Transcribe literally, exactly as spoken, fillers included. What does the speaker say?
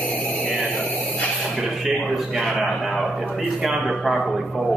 And I'm gonna shake this gown out now. If these gowns are properly folded,